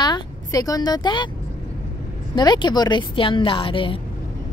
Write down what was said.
Secondo te, dov'è che vorresti andare?